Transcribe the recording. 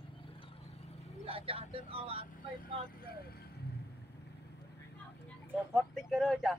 អាចាស់ទៅអស់អាថ្មីមកទៀត ផុតតិចក៏រើចា។